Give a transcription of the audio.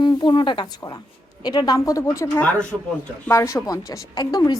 সম্পূর্ণটা কাজ করা। এটার দাম কত পড়ছে ভাই? 1250। 1250, একদম।